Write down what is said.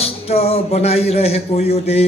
बनाइरहेको यो देश।